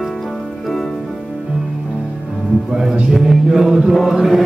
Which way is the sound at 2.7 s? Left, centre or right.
Centre.